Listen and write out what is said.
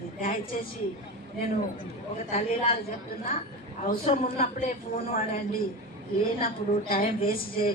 దయచేసి నేను ఒక తల్లిలాగా చెప్తున్నా, అవసరం ఉన్నప్పుడే ఫోన్ వాడండి, లేనప్పుడు టైం వేస్ట్.